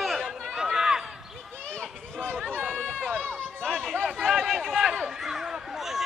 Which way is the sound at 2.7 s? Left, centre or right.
Left.